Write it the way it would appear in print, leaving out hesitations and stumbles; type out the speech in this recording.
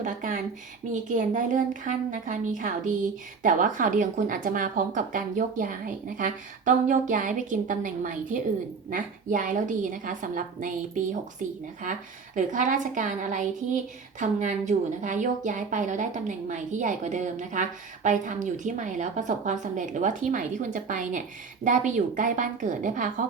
ละการมีเกณฑ์ได้เลื่อนขั้นนะคะ มีข่าวดี แต่ว่าข่าวดีของคุณอาจจะมาพร้อมกับการโยกย้ายนะคะ ต้องโยกย้ายไปกินตำแหน่งใหม่ที่อื่นนะ ย้ายแล้วดีนะคะสำหรับในปี 64 นะคะ หรือข้าราชการอะไรที่ทำงานอยู่นะคะ โยกย้ายไปแล้วได้ตำแหน่งใหม่ที่ใหญ่กว่าเดิมนะคะ ไปทำอยู่ที่ใหม่แล้วประสบความสำเร็จหรือว่าที่ใหม่ที่คุณจะไปเนี่ยได้ไปอยู่ใกล้บ้านเกิดได้พาครอบ